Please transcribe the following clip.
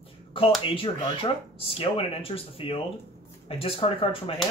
Call Aegir Gardra. Skill when it enters the field. I discard a card from my hand.